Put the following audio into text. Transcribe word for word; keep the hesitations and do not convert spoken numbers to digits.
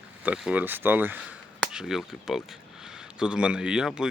Так повиростали, що ёлки-палки. Тут у мене і яблуні.